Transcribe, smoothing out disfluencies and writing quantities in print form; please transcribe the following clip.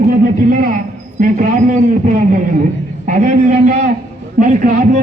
కోట్ల చిల్లర మేము క్రాప్ లోన్ ఇవ్వడం జరిగింది. అదేవిధంగా మరి క్రాప్ లోన్.